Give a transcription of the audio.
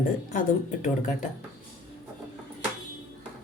അതും ഇട്ട് കൊടുക്കാം കേട്ടോ.